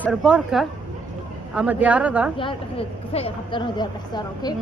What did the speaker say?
Airportka ama diyaarada. Diyaar dhexdeed kafee ay qabtaan, diyaar dhex saaran, okay.